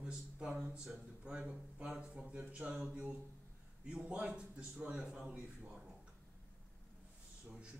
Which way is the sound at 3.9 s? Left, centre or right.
Centre.